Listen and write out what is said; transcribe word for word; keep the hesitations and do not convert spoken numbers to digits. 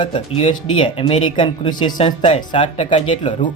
તો યુએસડીએ અમેરિકન કૃષિ સંસ્થાએ સાત ટકા જેટલો રૂ.